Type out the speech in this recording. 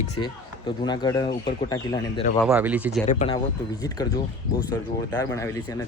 છે. તો જુનાગઢ ઉપરકોટના કિલ્લાની અંદર વાવ આવેલી છે. જ્યારે પણ આવો તો વિઝિટ કરજો, બહુ જોરદાર બનાવેલી છે અને.